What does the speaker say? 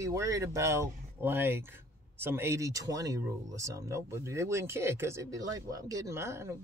Be worried about like some 80-20 rule or something. No, but they wouldn't care because they'd be like, well, I'm getting mine.